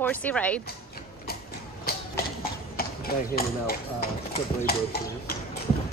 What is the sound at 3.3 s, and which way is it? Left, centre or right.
Speech, left.